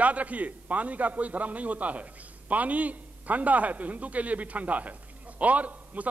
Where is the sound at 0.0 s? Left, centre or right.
Right.